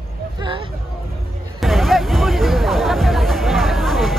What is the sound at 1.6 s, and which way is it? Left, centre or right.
Hubbub, centre.